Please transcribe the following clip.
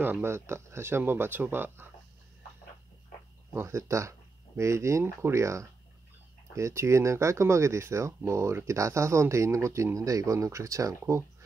안 맞았다. 다시 한번 맞춰봐. 됐다. Made in Korea. 예, 뒤에는 깔끔하게 돼 있어요. 뭐 이렇게 나사선 돼 있는 것도 있는데 이거는 그렇지 않고.